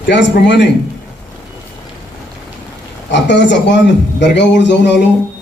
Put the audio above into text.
त्याचप्रमाणे आताच आपण दर्गावर जाऊन आलो.